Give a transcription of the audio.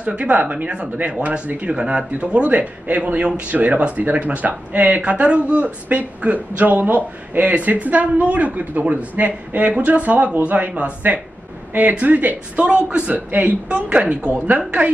しておけば、皆さんとね、お話できるかなっていうところで、この4機種を選ばせていただきました。カタログスペック上の、切断能力ってところですね。こちら差はございません。続いて、ストローク数。1分間にこう、何回